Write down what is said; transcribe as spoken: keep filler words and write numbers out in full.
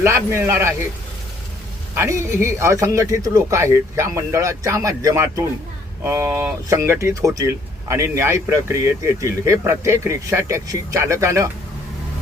लाभ मिळणार आहे आणि ही असंघटित लोक आहेत, ह्या मंडळाच्या माध्यमातून अ, संघटित होतील आणि न्याय प्रक्रियेत येतील. हे प्रत्येक रिक्षा टॅक्सी चालकानं.